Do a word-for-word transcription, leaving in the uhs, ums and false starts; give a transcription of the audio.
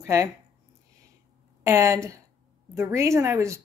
Okay. And the reason I was